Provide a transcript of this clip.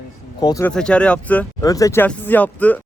Koltuğa teker yaptı. Ön tekersiz yaptı.